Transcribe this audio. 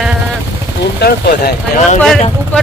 તડકો થાય. અને ઉપર ઉપર.